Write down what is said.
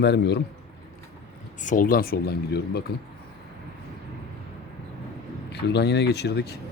Vermiyorum. Soldan soldan gidiyorum. Bakın. Şuradan yine geçirdik.